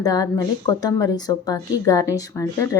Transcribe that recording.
ಅದಾದಮೇಲೆ ಕೊತ್ತಂಬರಿ ಸೊಪ್ಪು ಹಾಕಿ ಗಾರ್ನಿಷ್ ಮಾಡಿದೆ.